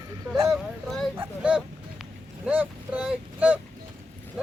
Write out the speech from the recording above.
Left, right, left, left, right, left.